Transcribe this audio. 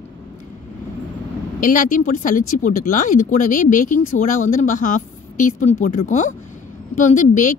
எல்லாத்தையும் போட்டு சலிச்சு போட்டுக்கலாம். இது கூடவே பேக்கிங் சோடா வந்து நம்ம 1/2 டீஸ்பூன் போட்டிருக்கோம். இப்போ வந்து